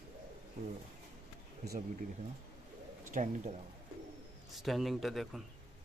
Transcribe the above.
পুরো face of beauty দেখে নাও, স্ট্যান্ডিংটা দেখো। স্ট্যান্ডিংটা দেখুন।